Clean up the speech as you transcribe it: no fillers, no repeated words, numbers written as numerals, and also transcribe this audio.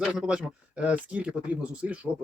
Зараз ми побачимо, скільки потрібно зусиль, щоб